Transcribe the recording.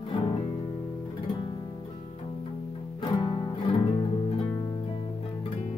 (no speech)